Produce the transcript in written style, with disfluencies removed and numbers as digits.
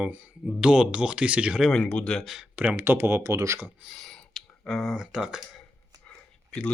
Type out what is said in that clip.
До 2000 гривень буде прям топова подушка. Так.